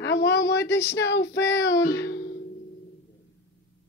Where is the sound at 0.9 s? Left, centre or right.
Left.